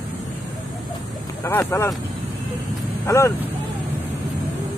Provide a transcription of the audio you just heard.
Lakas, talon. Talon.